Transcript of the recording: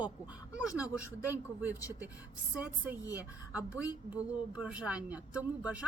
А можна його швиденько вивчити. Все це є, аби було бажання. Тому бажаю.